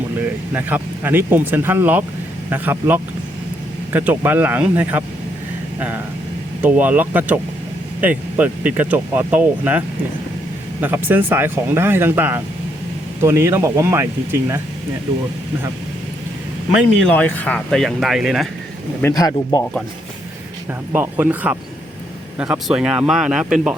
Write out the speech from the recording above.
หมดเลยนะครับ อันนี้ปุ่ม central lock นะครับล็อก กระจกบานหลังนะครับ ตัวล็อกกระจก เอ้ยเปิดปิดกระจกออโต้นะเนี่ย นะครับเส้นสายของด้ายต่างๆ ตัวนี้ต้องบอกว่าใหม่จริงๆนะเนี่ยดูนะครับ ไม่มีรอยขาดแต่อย่างใดเลยนะเดี๋ยวเป็นพาดูเบาะก่อน นะครับเบาะคนขับ นะครับ สวยงามมากนะ เป็นเบาะ